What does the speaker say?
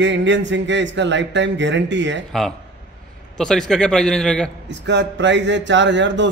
ये Indian sink है, इसका life time guarantee है। हाँ, तो सर इसका क्या प्राइस रेंज रहेगा? इसका प्राइस है 4200।